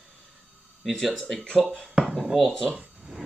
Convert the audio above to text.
You need to get a cup of water.